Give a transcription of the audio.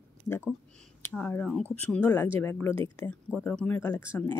দেখো, আর খুব সুন্দর লাগছে ব্যাগগুলো দেখতে, কত রকমের কালেকশন।